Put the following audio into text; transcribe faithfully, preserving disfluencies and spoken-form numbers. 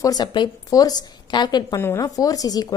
Force apply force calculate பண்ணுவோம்னா force is equal.